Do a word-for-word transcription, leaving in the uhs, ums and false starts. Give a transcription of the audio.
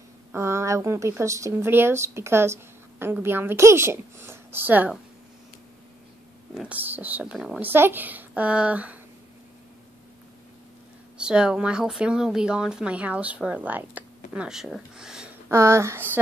Uh, I won't be posting videos because I'm gonna be on vacation. So, that's just something I want to say. Uh, so my whole family will be gone from my house for like, I'm not sure. Uh, so.